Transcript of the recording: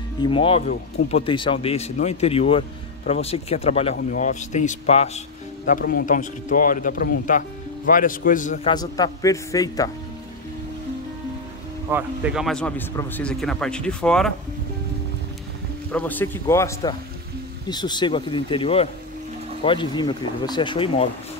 Imóvel com potencial desse no interior, para você que quer trabalhar home office, tem espaço, dá para montar um escritório, dá para montar várias coisas, a casa tá perfeita. Ó, pegar mais uma vista para vocês aqui na parte de fora. Para você que gosta de sossego aqui do interior, pode vir, meu querido, você achou imóvel.